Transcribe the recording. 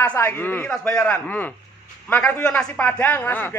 Rasa iki, iki tas bayaran. Makanku yo nasi Padang, nasi.